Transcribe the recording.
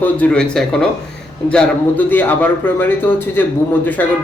রয়েছে এখনো, যার মধ্য দিয়ে আবারও প্রমাণিত হচ্ছে যে ভূমধ্যসাগর।